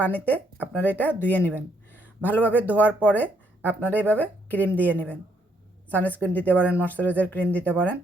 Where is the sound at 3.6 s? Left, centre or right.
Centre.